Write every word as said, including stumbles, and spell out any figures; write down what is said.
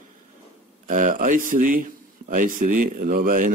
I three، I three اللي هو بقى هنا.